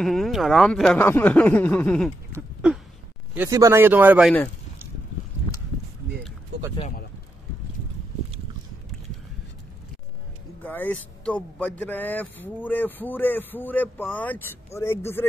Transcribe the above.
आराम से आराम से। ऐसी बनाई है तुम्हारे भाई ने। ये तो कचरा हमारा। गाइस तो बज रहे हैं पूरे पूरे पूरे 5 और एक दूसरे।